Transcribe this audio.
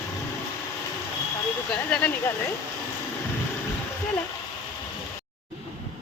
आम्ही दुकानात जायला निघालोय. चला.